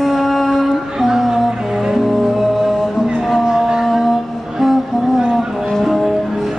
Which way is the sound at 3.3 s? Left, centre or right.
Centre.